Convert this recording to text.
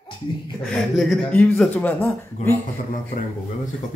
ठीक है भाई। लेकिन ईब सच में ना बड़ा खतरनाक प्रैंक हो गया वैसे।